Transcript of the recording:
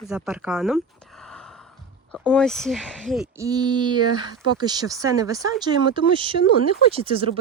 За парканом. Ось, і поки що все не висаджуємо, тому що, ну, не хочеться зробити.